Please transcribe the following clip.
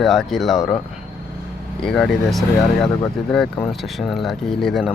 ಹಾಕಿಲ್ಲ ಅವರು. ಈ ಗಾಡಿದ ಹೆಸರು ಯಾರಿಗಾದ್ರೂ ಗೊತ್ತಿದ್ದರೆ ಕಮೆಂಟ್ ಸೆಕ್ಷನಲ್ಲಿ ಹಾಕಿ. ಇಲ್ಲಿದೆ ನಮ್ಮ.